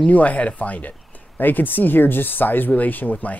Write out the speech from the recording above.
Knew I had to find it. Now you can see here just size relation with my